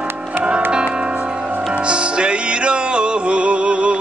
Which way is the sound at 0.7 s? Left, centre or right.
Centre.